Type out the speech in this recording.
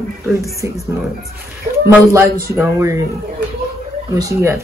3 to 6 months. Most likely she gonna wear it when she got.